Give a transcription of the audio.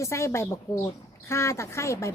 ใส่ใบบักกูด ข่า ตะไคร้ ใบ